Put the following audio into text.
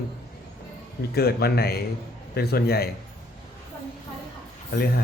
มีเกิดวันไหนเป็นส่วนใหญ่ วันพฤหัส พฤหัส